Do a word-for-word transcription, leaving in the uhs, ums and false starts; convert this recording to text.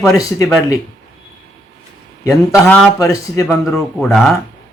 ಪರಿಸ್ಥಿತಿ ಬರಲಿ, ಎಂತಹ ಪರಿಸ್ಥಿತಿ ಬಂದರೂ ಕೂಡ.